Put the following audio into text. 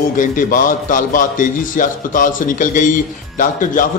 2 घंटे बाद तालबा तेजी से अस्पताल से निकल गई। डॉक्टर जाफर।